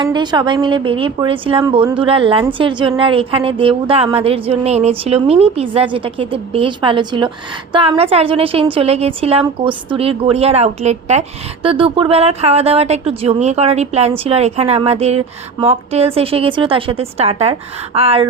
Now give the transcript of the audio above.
Sunday সবাই মিলে বেরিয়ে পড়েছিলাম বন্ধুরা লাঞ্চের জন্য। আর এখানে দেবুদা আমাদের জন্য এনেছিল মিনি পিৎজা, যেটা খেতে বেশ ভালো ছিল। তো আমরা চারজনে সেদিন চলে গেছিলাম কস্তুরীর গড়িয়ার আউটলেটটায়। তো দুপুরবেলার খাওয়া দাওয়াটা একটু জমিয়ে করারই প্ল্যান ছিল। আর এখানে আমাদের মকটেলস এসে গেছিলো, তার সাথে স্টার্টার। আর